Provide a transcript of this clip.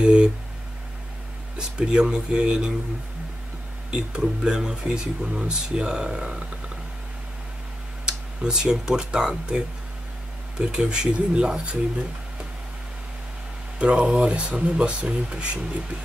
Speriamo che il problema fisico non sia importante, perché è uscito in lacrime. Però Alessandro Bastoni è imprescindibile.